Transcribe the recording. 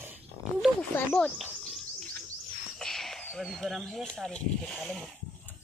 धूप है बहुत। अभी गर्म है, सारे खा लेंगे।